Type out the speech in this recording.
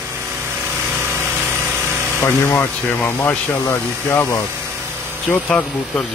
پنجواں، چھیواں، ماشاءاللہ جی، کیا بات۔ چوتھا کبوتر جی۔